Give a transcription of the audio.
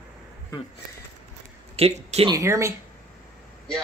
Can you hear me? Yeah.